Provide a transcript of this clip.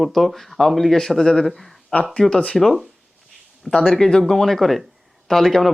করতো, আওয়ামী লীগের সাথে যাদের আত্মীয়তা ছিল তাদেরকেই যোগ্য মনে করে? তাহলে কি আমরা